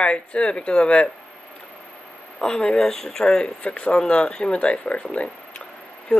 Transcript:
Too because of it. Oh, maybe I should try to fix on the humidifier or something.